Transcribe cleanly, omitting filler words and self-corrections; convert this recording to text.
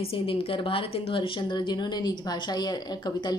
सिंह दिनकर, भारतेंदु हरिश्चंद्र, जिन्होंने निज भाषा या कविता।